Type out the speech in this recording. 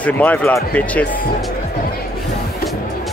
This is my vlog, bitches.